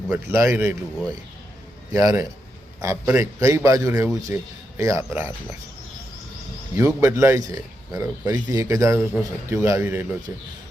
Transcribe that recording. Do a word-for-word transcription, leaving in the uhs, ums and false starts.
બદલાઈ રહેલું હોય ત્યારે આપણે કઈ બાજુ રહેવું છે એ આપણા હાથમાં છે. યુગ બદલાય છે, બરાબર? ફરીથી એક હજાર વર્ષનો સતયુગ આવી રહેલો છે.